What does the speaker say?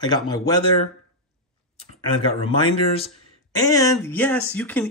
I got my weather, and I've got reminders. And yes, you can